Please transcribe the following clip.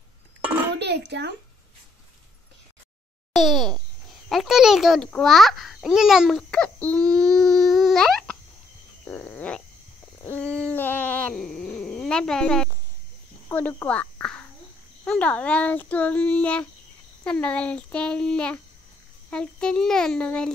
മൂടി വെക്കാം. വെളുത്തുള്ളി ഇട്ട് കൊടുക്കുക. ഇനി നമുക്ക് ഇങ്ങനെ ഇങ്ങനെ കൊടുക്കുക. കണ്ടോ വെളുത്തുള്ളി, കണ്ടോ വെളുത്തുള്ളി, വെളുത്തുള്ളി കണ്ടോ.